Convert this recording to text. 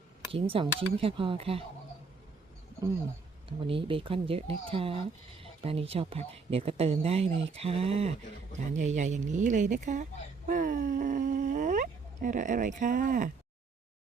ชิ้นสองชิ้นค่ะพอค่ะ วันนี้เบคอนเยอะนะคะป้านีชอบผัก เดี๋ยวก็เติมได้เลยค่ะ จานใหญ่ ๆ อย่างนี้เลยนะคะว้าวอร่อยอร่อยค่ะ